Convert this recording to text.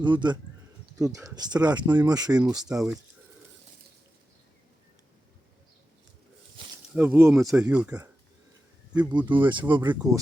Ну да, тут страшно і машину ставить. Обломиться гілка. І буду весь в абрикос.